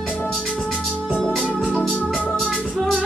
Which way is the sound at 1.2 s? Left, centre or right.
Centre.